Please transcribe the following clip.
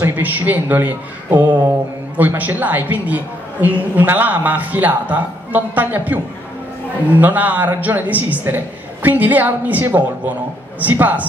I pescivendoli o i macellai, quindi una lama affilata non taglia più, non ha ragione di esistere. Quindi le armi si evolvono, si passa.